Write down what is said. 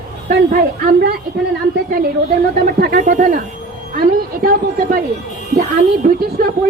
কারণ ভাই, আমরা এখানে নামতে চাইনি, রোদের মধ্যে আমার থাকার কথা না। আমি এটাও বলতে পারি যে আমি ব্রিটিশ ল পড়ে।